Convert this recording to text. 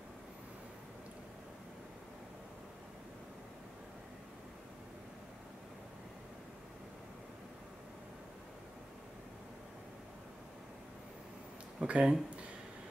Okay.